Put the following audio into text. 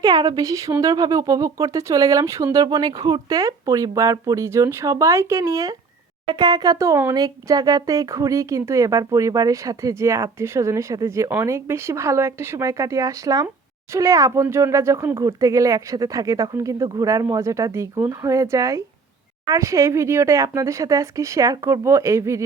আরো বেশি সুন্দরভাবে উপভোগ করতে চলে গেলাম সুন্দরবনে ঘুরতে, পরিবার পরিজন সবাইকে নিয়ে। একা একা তো অনেক জায়গাতেই ঘুরি, কিন্তু এবার পরিবারের সাথে যে আত্মীয় স্বজনের সাথে যে অনেক বেশি ভালো একটা সময় কাটিয়ে আসলাম। আসলে আপনজনরা যখন ঘুরতে গেলে একসাথে থাকে তখন কিন্তু ঘোরার মজাটা দ্বিগুণ হয়ে যায়। আর সেই ভিডিওটাই আপনাদের সাথে আজকে শেয়ার করব। এই ভিডিও।